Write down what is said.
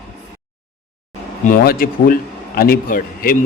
मोहाचे फूल आणि फळ हे.